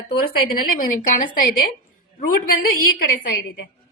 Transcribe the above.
ತೋರಿಸ್ತಾ ಇದ್ದೀನಲ್ಲ, ನಿಮಗೆ ಕಾಣಿಸ್ತಾ ಇದೆ. ರೂಟ್ ಬಂದು ಈ ಕಡೆ ಸೈಡ್ ಇದೆ.